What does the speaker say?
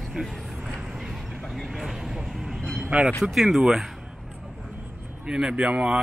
Guarda, tutti in due. Qui ne abbiamo.